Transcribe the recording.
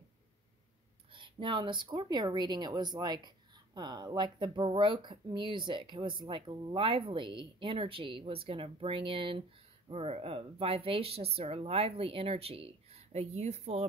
Now, in the Scorpio reading, it was like the Baroque music. It was like lively energy was going to bring in, or a vivacious or lively energy, a youthful.